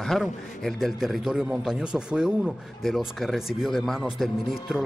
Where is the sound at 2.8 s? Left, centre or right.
Centre.